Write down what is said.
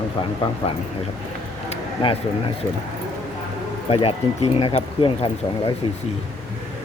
ขวางกว้างขวางนะครับ น่าสนน่าสน ประหยัดจริง ๆ นะครับ เครื่อง1,200 ซีซี